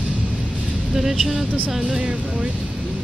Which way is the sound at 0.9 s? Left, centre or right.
Centre.